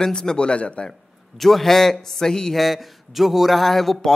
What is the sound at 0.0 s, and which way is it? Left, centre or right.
Speech, centre.